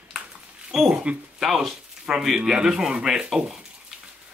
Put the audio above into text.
Oh, that was from the, yeah, this one was made, oh.